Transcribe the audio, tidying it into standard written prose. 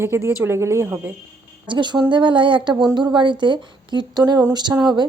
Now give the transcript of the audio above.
ঢেকে দিয়ে চলে গেলেই হবে। আজকে সন্ধেবেলায় একটা বন্ধুর বাড়িতে কীর্তনের অনুষ্ঠান হবে।